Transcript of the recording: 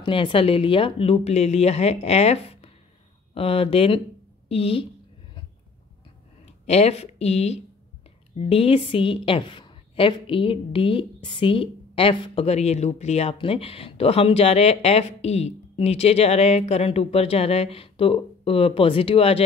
आपने ऐसा ले लिया, लूप ले लिया है F then E F E D C F, F E D C F। अगर ये लूप लिया आपने तो हम जा रहे हैं F E नीचे जा रहे हैं, करंट ऊपर जा रहा है, तो पॉजिटिव आ जाए।